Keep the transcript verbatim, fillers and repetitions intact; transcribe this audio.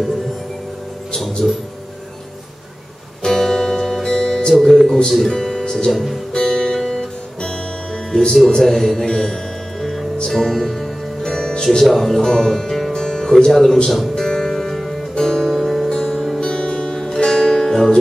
创作。这首歌的故事是这样的：有一次我在那个从学校然后回家的路上，然后就。